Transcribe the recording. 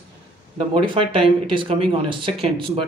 The modified time, it is coming on a seconds, but